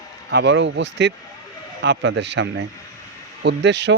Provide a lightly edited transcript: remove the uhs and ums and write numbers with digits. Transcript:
আবারও উপস্থিত আপনাদের সামনে। উদ্দেশ্য।